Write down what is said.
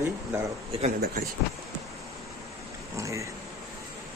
দাঁড়াও, এখানে দেখাই।